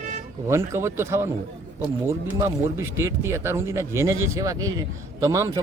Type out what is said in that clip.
One કવચ તો થવાનું હોય, પણ મોરબીમાં મોરબી સ્ટેટથી અત્યાર સુધીના જેને જે સેવા કરી ને તમામ.